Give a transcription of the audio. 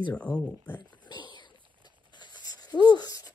These are old, but man. Ooh.